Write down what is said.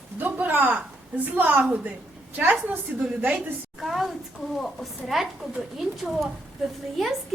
Добра, злагоди, чесності до людей та Калуцького осередку до іншого Вифлеємський.